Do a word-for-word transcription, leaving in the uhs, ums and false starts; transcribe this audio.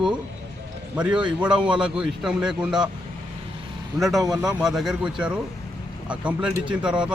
మరియు ఇవ్వడం వాళ్ళకు ఇష్టం లేకుండా ఉండటం వల్ల మా దగ్గరికి వచ్చారు. ఆ కంప్లైంట్ ఇచ్చిన తర్వాత.